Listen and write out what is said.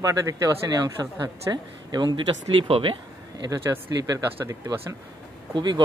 পার্টে দেখতে পাচ্ছেন এই অংশটা থাকছে এবং দুইটা স্লিপ হবে। এটা হচ্ছে স্লিপের কাজটা দেখতে পাচ্ছেন, খুবই।